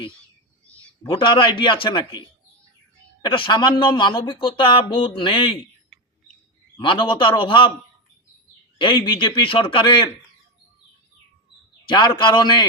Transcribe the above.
Voter ID আছে নাকি? এটা সামান্য মানবিকতা বোধ নেই, মানবতার অভাব এই বিজেপি সরকারের, যার কারণে।